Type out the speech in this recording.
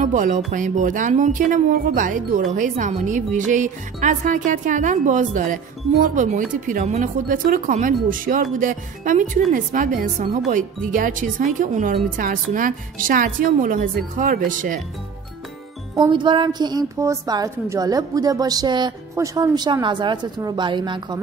بالا و پایین بردن ممکنه مرغ رو برای دوره‌های زمانی ویژه‌ای از حرکت کردن باز داره. مرغ به محیط پیرامون خود به طور کامل هوشیار بوده و می‌تونه نسبت به انسان‌ها با دیگر چیزهایی که اونا رو میترسونن شرطی یا ملاحظه کار بشه. امیدوارم که این پست براتون جالب بوده باشه. خوشحال می‌شم نظراتتون رو برای من کامنت.